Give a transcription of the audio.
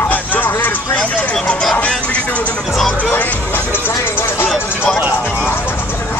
It's all good. Yeah.